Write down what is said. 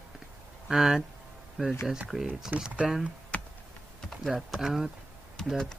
And we'll just create system dot out dot.